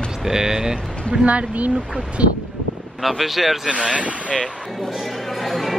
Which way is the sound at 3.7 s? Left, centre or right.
Right.